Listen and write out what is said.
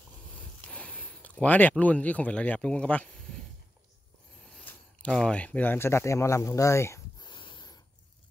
Quá đẹp luôn chứ không phải là đẹp đúng không các bác. Rồi, bây giờ em sẽ đặt em nó nằm xuống đây.